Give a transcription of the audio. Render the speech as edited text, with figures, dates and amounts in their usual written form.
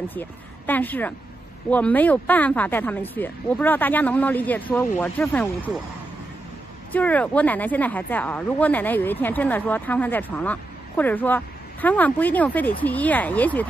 题，但是我没有办法带他们去。我不知道大家能不能理解说我这份无助。就是我奶奶现在还在啊，如果奶奶有一天真的说瘫痪在床了，或者说瘫痪不一定非得去医院，也许。